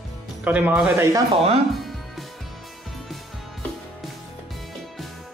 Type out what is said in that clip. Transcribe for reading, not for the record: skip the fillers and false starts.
我哋望下佢第二間房啊。